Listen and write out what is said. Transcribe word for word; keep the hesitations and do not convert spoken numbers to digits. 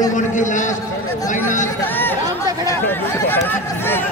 की last final.